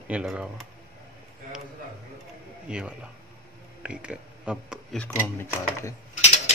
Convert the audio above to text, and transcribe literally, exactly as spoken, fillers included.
ये लगा हुआ, ये वाला, ठीक है। अब इसको हम निकाल के।